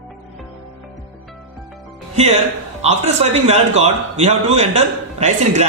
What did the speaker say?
Here, after swiping wallet card, we have to enter price in grams.